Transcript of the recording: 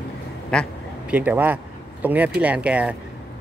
นะเพียงแต่ว่าตรงเนี้ยพี่แลนแก